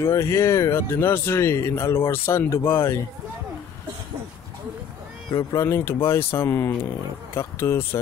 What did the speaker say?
We are here at the nursery in Al Warsan, Dubai. We're planning to buy some cactus.